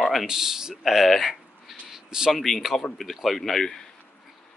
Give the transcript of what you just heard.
And the sun being covered with the cloud now.